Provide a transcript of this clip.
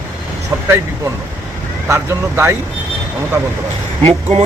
সবটাই বিপন্ন, তার জন্য দায়ী মমতা বন্দ্যোপাধ্যায়। মুখ্যমন্ত্রী।